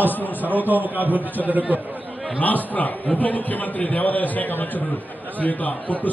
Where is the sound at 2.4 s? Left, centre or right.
Left.